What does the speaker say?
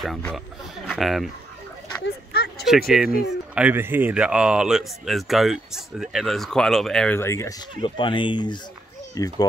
Ground, but chickens. Over here there are, look, there's goats. There's quite a lot of areas where you actually got bunnies. You've got